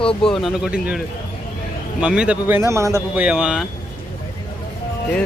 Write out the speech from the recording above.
అబ్బో నన్ను కొట్టింది చూడు. మమ్మీ తప్పిపోయిందా, మనం తప్పిపోయామా?